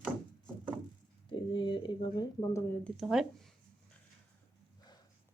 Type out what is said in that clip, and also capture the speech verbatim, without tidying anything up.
তো এই যে এইভাবে বন্ধ করে দিতে হয়।